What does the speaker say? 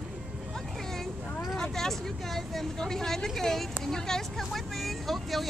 Okay. I'll have to ask you guys then to go behind the gate, and you guys come with me. Oh, there we